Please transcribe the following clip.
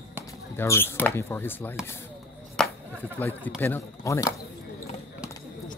Darryl is fighting for his life. If his life depends on it.